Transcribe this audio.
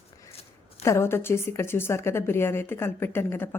తర్వాత వచ్చేసి ఇక్కడ చూసారు కదా, బిర్యానీ అయితే కలిపెట్టాను కదా.